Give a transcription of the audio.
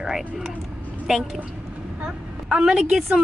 Right. Thank you. I'm gonna get some.